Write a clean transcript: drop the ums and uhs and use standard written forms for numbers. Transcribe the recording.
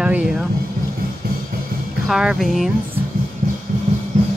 You carvings.